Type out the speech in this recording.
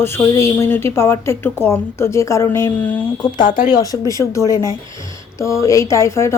শরীরে ইমিউনিটি পাওয়ারটা একটু কম, তো যে কারণে খুব তাড়াতাড়ি অসুখ বিসুখ ধরে নেয়। তো এই টাইফয়েড।